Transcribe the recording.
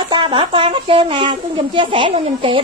Ta bỏ tan hết trơn nè, cưng dùm chia sẻ luôn giùm chị.